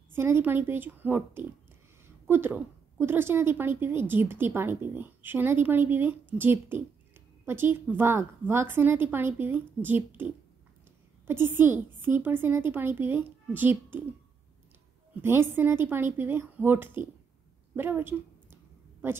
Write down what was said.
શેનાથી પાણી પીવે છે? હોઠથી. કૂતરો. કૂતરો શેનાથી પાણી પીવે? જીભથી પાણી પીવે. શેનાથી પાણી પીવે? જીભથી. પછી વાઘ. વાઘ શેનાથી પાણી પીવે? જીભથી. પછી સિંહ. સિંહ પણ શેનાથી પાણી પીવે? જીભથી. ભેંસ શેનાથી પાણી પીવે? હોઠથી. બરાબર છે. પછી.